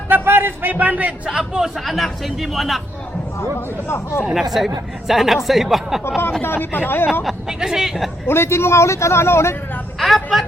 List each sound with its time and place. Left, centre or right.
0.1 s a man's voice: right
1.3 s speech: centre
3.8 s a man's voice: left
4.6 s speech: centre
6.4 s speech: left
7.3 s speech: centre
8.3 s a man's voice: left
10.0 s a sound: centre